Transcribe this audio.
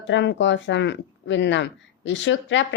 స్తోత్రం కోసం విన్నాం. విశుక్ర.